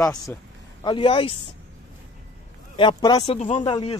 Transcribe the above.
Praça. Aliás, é a Praça do Vandalismo.